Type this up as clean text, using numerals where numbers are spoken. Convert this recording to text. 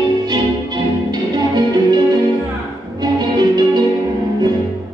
(no speech)